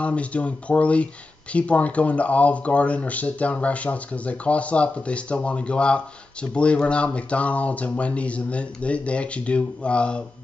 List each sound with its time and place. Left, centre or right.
0.0 s speech: left